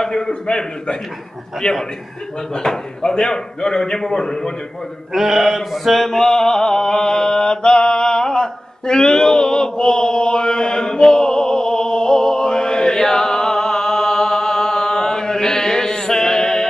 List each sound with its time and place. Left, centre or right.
0.0 s a man's voice: left
2.5 s speech: left
5.1 s a man's voice: centre
6.0 s a sound: centre